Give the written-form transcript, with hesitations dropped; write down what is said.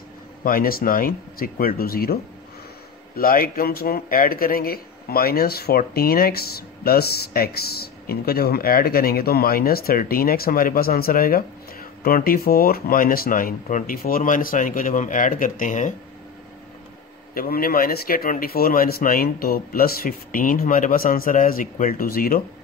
minus 9 is equal to 0। Like terms को हम add करेंगे, minus 14x plus x, इनको जब हम ऐड करेंगे तो माइनस 13x हमारे पास आंसर आएगा। 24 minus 9, 24 minus 9 को जब हम ऐड करते हैं, जब हमने माइनस किया 24 माइनस 9 तो प्लस 15 हमारे पास आंसर आया is equal to 0।